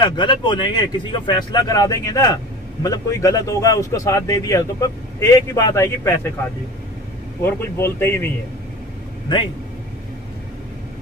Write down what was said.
गलत बोलेंगे, किसी का फैसला करा देंगे ना, मतलब कोई गलत होगा उसको साथ दे दिया तो एक ही बात आएगी, पैसे खा लिए, और कुछ बोलते ही नहीं है। नहीं।